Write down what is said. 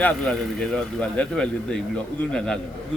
ဆိုတာလည်းတကယ်တော့သူကလက်တွဲလေးသိပြီးတော့ဥဒုနန္ဒလို့ဥဒု